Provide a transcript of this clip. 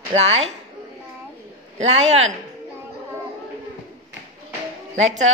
Lion. Letter.